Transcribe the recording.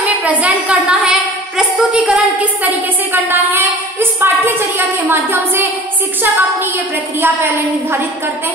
में प्रेजेंट करना है, प्रस्तुतिकरण किस तरीके से करना है, इस पाठ्यचर्या के माध्यम से शिक्षक अपनी ये प्रक्रिया पहले निर्धारित करते हैं।